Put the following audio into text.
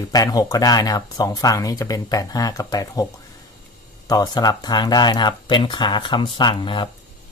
86 ก็ได้นะครับสองฝั่งนี้จะเป็น 85 กับ 86 ต่อสลับทางได้นะครับ เป็นขาคำสั่งนะครับ